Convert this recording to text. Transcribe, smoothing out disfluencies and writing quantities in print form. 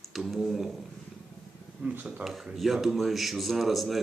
Тому Ну, це так. я думаю, що зараз, знаєте,